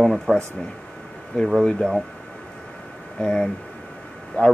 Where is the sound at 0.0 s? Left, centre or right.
Centre.